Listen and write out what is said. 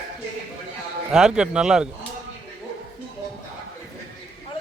Hair cut நல்லா இருக்கு.